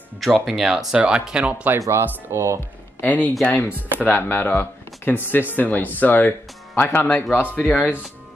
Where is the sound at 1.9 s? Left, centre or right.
Right.